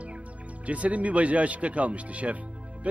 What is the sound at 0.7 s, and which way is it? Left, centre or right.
Speech, right.